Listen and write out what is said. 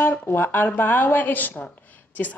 و24.